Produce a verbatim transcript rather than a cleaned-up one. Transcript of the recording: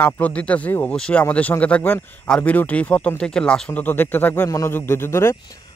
Upload দিতেছি। অবশ্যই আমাদের সঙ্গে থাকবেন আর ভিডিওটি প্রথম থেকে লাস্ট পর্যন্ত দেখতে থাকবেন মনোযোগ ধৈর্য ধরে।